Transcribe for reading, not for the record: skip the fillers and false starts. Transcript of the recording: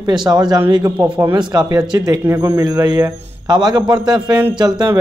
पेशावर जालमी की परफॉर्मेंस काफ़ी अच्छी देखने को मिल रही है। अब आगे बढ़ते हैं फ्रेंड, चलते हैं।